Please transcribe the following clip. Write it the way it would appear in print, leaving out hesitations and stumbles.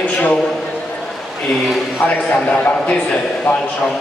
I Aleksandra Bartyzel walczą.